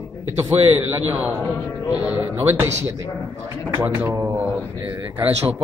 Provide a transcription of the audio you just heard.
Esto fue en el año 97, cuando Canal Show.